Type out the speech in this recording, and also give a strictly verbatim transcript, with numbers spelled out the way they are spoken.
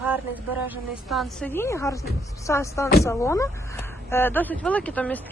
Гарний збережений стан сидінь, гарний стан салону. Е, Досить великі та місткі.